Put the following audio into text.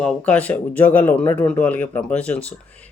ఉద్యోగాల్లో ఉన్నటువంటి వాళ్ళకి ప్రమోషన్స్.